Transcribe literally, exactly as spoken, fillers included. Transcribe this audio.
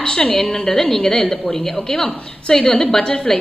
Action என்னன்றதை நீங்கள் தான் எழுத போறீங்க, ஓகேவா? ஸோ இது வந்து பட்டர்ஃப்ளை.